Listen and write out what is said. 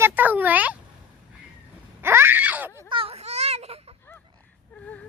จะตกไหม อ้ายตกขึ้น